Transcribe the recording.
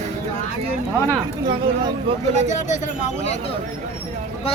అవునా?